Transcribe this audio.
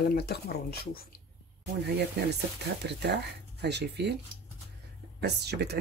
لما تخمر ونشوف. هون هياتني أنا سبتها ترتاح، هاي شايفين، بس جبت.